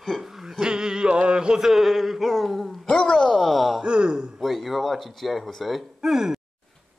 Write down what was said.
G.I. Jose. Hurrah! Wait, you were watching G.I. Jose?